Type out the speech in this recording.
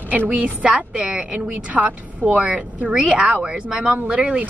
And we sat there and we talked for 3 hours. My mom literally